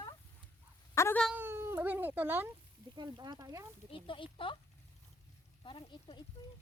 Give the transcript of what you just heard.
Ano gang winhi to, Lan? Dikal ba ata yan? Ito, ito? Parang ito, ito.